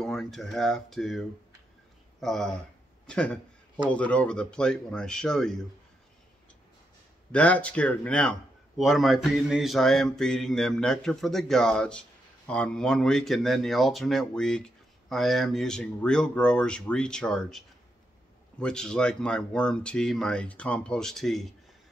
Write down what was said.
Going to have to hold it over the plate when I show you. That scared me. Now, what am I feeding these? I am feeding them Nectar for the Gods on one week, and then the alternate week I am using Real Growers Recharge, which is like my worm tea, my compost tea.